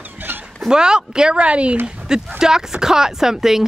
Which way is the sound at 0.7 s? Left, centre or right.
Centre.